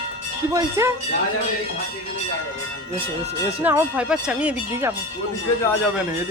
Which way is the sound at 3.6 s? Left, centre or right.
Centre.